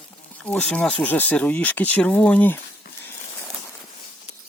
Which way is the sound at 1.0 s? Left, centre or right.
Left.